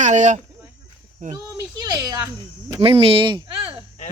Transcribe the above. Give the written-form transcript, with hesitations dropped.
เลยอะ ดูมีขี้เหร่อะ ไม่มี เออ